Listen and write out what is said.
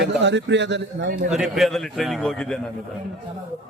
ಹರಿಪ್ರಿಯಾದಲ್ಲಿ ನಾವು. ಹರಿಪ್ರಿಯಾದಲ್ಲಿ ಟ್ರೈನಿಂಗ್ ಹೋಗಿದ್ದೆ ನಾನು.